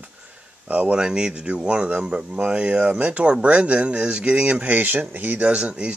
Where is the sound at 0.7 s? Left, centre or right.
Right.